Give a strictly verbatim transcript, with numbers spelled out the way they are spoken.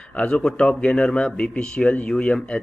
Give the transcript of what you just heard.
आजको टप गेनरमा बीपीसीएल, युएमएच।